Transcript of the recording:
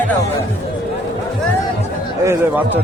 এই যে বাচ্চা।